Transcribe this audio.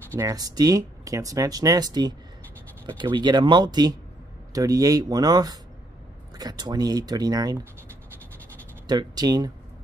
Nasty. Can't smash nasty. But can we get a multi? 38, one off. We got 28, 39, 13.